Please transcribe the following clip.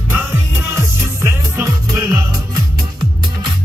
Marina się zesnął lat.